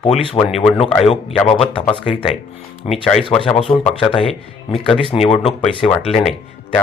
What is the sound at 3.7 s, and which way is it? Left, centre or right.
Speech, left.